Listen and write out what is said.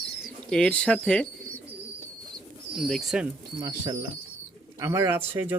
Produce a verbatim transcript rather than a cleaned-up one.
এর সাথে দেখছেন মাশাআল্লাহ, আমার রাজশাহী।